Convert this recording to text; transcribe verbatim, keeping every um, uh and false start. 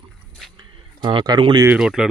கருங்குழி ரோட்டில்.